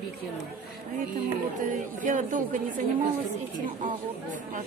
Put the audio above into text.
Поэтому вот я долго не занималась этим, а вот.